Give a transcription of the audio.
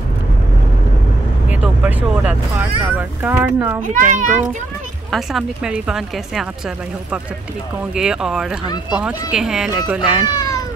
ये तो ऊपर शो हो रहा था। Park our car, now we can go. अस्सलाम वालेकुम एवरीवन, कैसे हैं आप सब? I hope आप सब ठीक होंगे। और हम पहुंच चुके हैं लेगोलैंड।